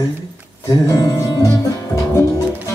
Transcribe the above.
(no speech)